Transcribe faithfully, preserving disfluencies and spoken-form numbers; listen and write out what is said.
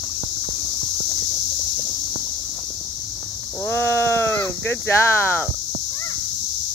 Whoa, good job.